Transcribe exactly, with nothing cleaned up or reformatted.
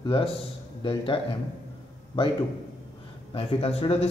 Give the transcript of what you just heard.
Plus delta m by two. Now if we consider this